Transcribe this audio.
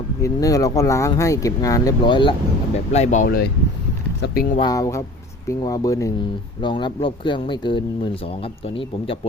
อินเนอร์เราก็ล้างให้เก็บงานเรียบร้อยละแบบไล่เบาเลย สปริงวาลครับสปริงวาลเบอร์1รองรับรอบเครื่องไม่เกิน12,000ครับตัวนี้ผมจะปลด